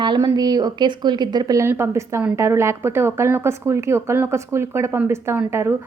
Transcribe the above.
చాలామంది ఒకే స్కూల్కి ఇద్దరు పిల్లల్ని పంపిస్తూ ఉంటారు, లేకపోతే ఒకరిని ఒక స్కూల్కి ఒకరిని ఒక స్కూల్కి కూడా పంపిస్తూ ఉంటారు.